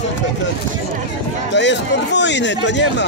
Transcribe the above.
To jest podwójny, to nie ma.